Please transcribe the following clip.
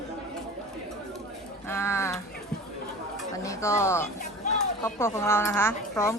วันนี้ก็ ครอบครัวของเรานะคะ พร้อม